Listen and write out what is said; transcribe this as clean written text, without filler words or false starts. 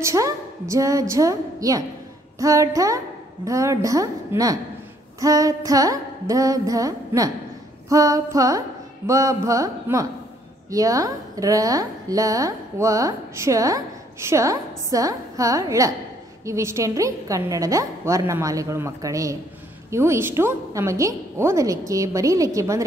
ಛ, ಝ, ಝ, ಯ, ಠ, ಠ, ಢ, ಢ, ನ, ಥ, ಥ, ಧ, ಧ, ನ, ಫ, ಫ, ಬ, ಭ, ಮ, ಯ, ರ, ಲ, ವ, ಶ, ಶ, ಸ, ಹ, ಳ. ಇವಿಷ್ಟೇನ್ರಿ ಕನ್ನಡದ ವರ್ಣಮಾಲೆಗಳು ಮಕ್ಕಳೇ. ಇವು ಇಷ್ಟು ನಮಗೆ ಓದಲಿಕ್ಕೆ ಬರೀಲಿಕ್ಕೆ ಬಂದರೆ.